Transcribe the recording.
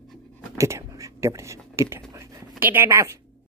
Get that mouse. There it is. Get that mouse. Get that mouse.